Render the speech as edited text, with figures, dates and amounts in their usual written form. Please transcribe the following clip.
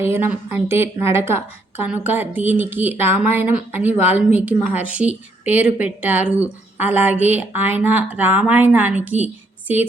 అయనం అంటే నడక కనుక దీనికి రామాయణం అని వాల్మీకి మహర్షి పేరు పెట్టారు. అలాగే ఆయన రామాయణానికి.